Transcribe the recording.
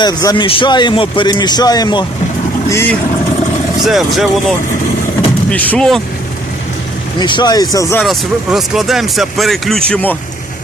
Замішаємо, перемішаємо і все, вже воно пішло. Мішається. Зараз розкладемося, переключимо.